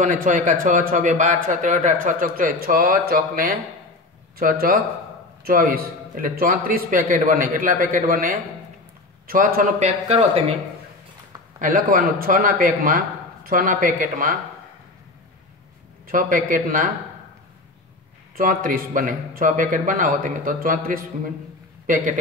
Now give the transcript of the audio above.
અને 6 એકા 6, 6 2 12, 6 3 18, 6 ચોક 24, 6 ચોક ને 6 ચોક 24, એટલે 34 પેકેટ બને. કેટલા પેકેટ બને? 6 6નું પેક કરો તમે. આ લખવાનું 6ના પેકમાં, 6ના પેકેટમાં 6 પેકેટના 34 બને. 6 પેકેટ બનાવો તમે તો 34 પેકેટ.